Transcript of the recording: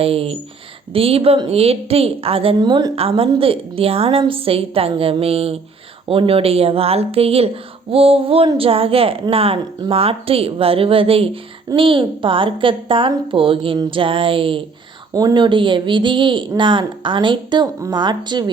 தீபம் ஏற்றி அதன் முன் அமர்ந்து தியானம் செய் தங்கமே. உன்னுடைய வாழ்க்கையில் ஒவ்வொன்றாக நான் மாற்றி வருவதை நீ பார்க்கத்தான் போகின்றாய். உன்னுடைய விதியை நான் அனைத்தும் மாற்றி.